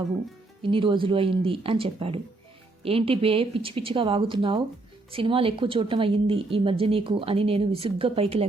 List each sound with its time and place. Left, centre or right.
0.6 s speech: centre